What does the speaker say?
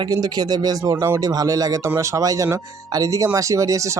কিন্তু খেতে বেশ মোটামুটি ভালোই লাগে, তোমরা সবাই জানো। আর এদিকে মাসি বাড়ি এসে।